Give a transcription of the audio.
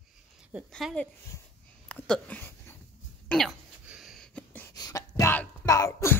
Had it. What the? No.